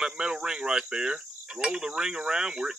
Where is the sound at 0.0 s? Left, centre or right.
Centre.